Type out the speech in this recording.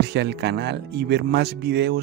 Al canal y ver más videos.